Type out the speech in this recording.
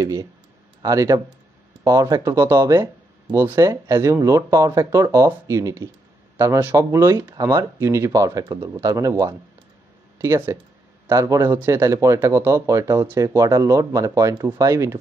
KVA. আর এটা power factor কত হবে বলছে, assume load power factor of unity, তার মানে সবগুলোই আমার unity power factor ধরবো, তার মানে 1, ঠিক আছে। তারপরে হচ্ছে তাহলে পরেরটা কত, পরেরটা হচ্ছে কোয়ার্টার লোড মানে 0.25 ইন্টু।